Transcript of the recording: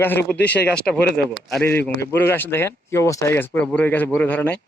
গাছের উপর দিয়ে সেই গাছটা ভরে দেবো। আর এইরকম বড় গাছটা দেখেন কি অবস্থা হয়ে গেছে, পুরো বড় গাছে ভরে ধরে নাই।